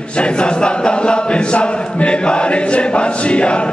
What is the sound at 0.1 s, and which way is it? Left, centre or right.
Chant, left.